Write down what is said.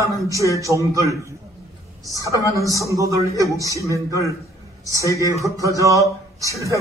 사랑하는 주의 종들, 사랑하는 성도들, 애국 시민들, 세계에 흩어져